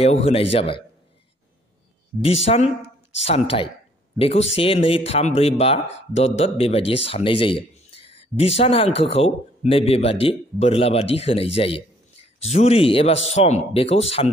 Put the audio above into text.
होनाय जाबाय। बिसान सानथाइ बेखौ 1 2 3 4 5 डट डट बेबायदि साननाय जायो। बिसान हांखोखौ नैबेबादि बोरलाबादि होनाय जायो। जुरि एबा सम बेखौ।